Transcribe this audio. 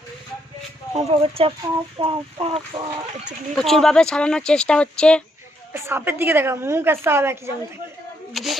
ফোঁ ফোঁ করছে, ফোঁ ফোঁ ফোঁ ফোঁ। চিকলি। প্রচুরভাবে ছাড়ানোর চেষ্টা হচ্ছে। সাপের দিকে দেখা, মুখ আর সাপ একই যেমন থাকে।